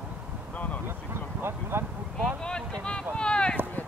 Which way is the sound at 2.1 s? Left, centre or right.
Centre.